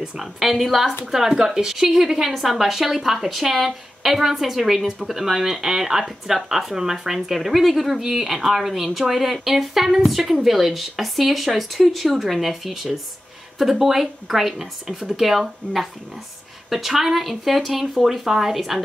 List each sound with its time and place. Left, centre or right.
0.2 s speech: centre